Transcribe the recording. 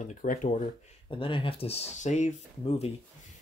In the correct order, and then I have to save the movie.